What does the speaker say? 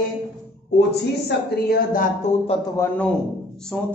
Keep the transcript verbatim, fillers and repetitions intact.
ઓછી સક્રિય ધાતુ તત્વનો શું?